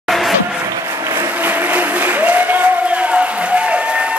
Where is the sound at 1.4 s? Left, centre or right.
Right.